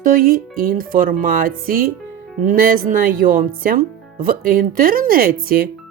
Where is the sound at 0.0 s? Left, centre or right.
Right.